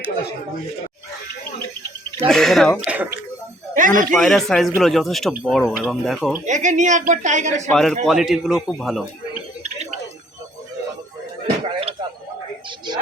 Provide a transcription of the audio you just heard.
দেখে নাও, এখানে পায়রার সাইজগুলো যথেষ্ট বড় এবং দেখো পায়রার কোয়ালিটিগুলো খুব ভালো।